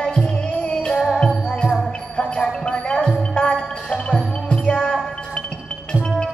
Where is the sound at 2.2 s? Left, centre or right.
Centre.